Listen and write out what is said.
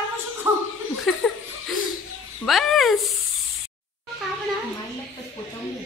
बस।